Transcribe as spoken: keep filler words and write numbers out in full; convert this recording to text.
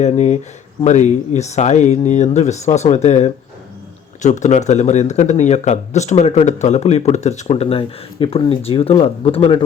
అని మరి ఈ సాయి నీ యందు విశ్వాసం అయితే చూపుతున్నాడు తల్లి. మరి ఎందుకంటే నీ యొక్క అదృష్టమైనటువంటి తలుపులు ఇప్పుడు తెరుచుకుంటున్నాయి. ఇప్పుడు నీ జీవితంలో అద్భుతమైనటువంటి.